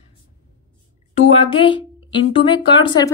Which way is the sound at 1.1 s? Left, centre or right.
Centre.